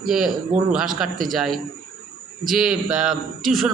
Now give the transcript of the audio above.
যে গরুর ঘাস কাটতে যায়, যে টিউশন।